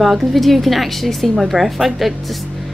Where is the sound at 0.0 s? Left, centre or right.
Centre.